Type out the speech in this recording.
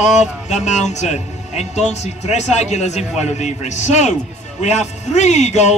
Of the mountain. Entonces, tres águilas en vuelo libre. So, we have three eagles.